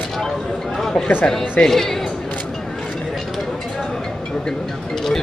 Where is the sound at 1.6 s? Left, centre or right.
Centre.